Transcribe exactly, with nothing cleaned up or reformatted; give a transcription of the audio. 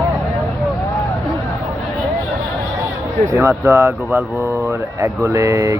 এইমাত্র গোপালপুর এক গোলে।